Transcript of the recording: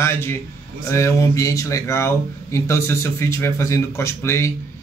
É um ambiente legal. Então, se o seu filho estiver fazendo cosplay,